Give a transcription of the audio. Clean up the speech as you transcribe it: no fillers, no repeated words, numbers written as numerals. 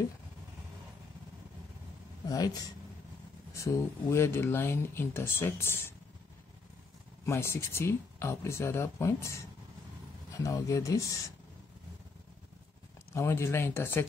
Right, so where the line intersects my 60, I'll place it at that point, and I'll get this. And when the line intersects